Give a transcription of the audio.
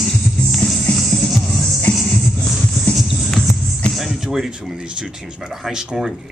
92-82 when these two teams met, a high-scoring game.